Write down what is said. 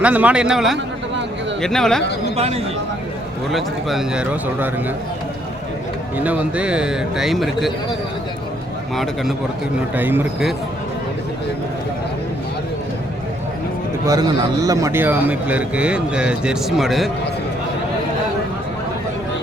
அண்ணா, இந்த மாடு என்ன விலை? என்ன விலை? 1,15,000 ரூபா சொல்கிறாருங்க. இன்னும் வந்து டைம் இருக்குது. மாடு கன்று போகிறதுக்கு இன்னும் டைம் இருக்குது. இது பாருங்கள், நல்ல மடி அமைப்பில் இருக்குது இந்த ஜெர்சி மாடு.